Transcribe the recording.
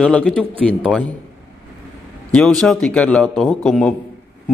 Là có chút phiền toái. Dù sao thì các lão tổ cùng một.